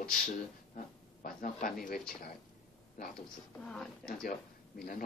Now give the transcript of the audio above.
吃，那晚上半夜会起来拉肚子，那叫闽南话。